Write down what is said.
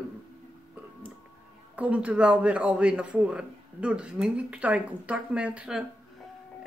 komt er wel weer alweer naar voren door de familie. Ik sta in contact met ze.